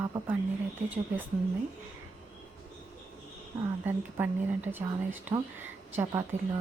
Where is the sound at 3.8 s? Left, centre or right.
Centre.